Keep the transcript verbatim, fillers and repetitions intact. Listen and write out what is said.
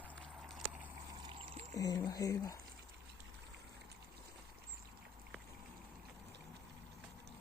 Eyvah eyvah.